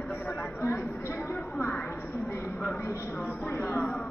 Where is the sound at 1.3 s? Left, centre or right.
Left.